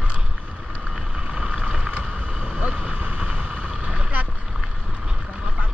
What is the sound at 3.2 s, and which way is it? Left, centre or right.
Boat, right.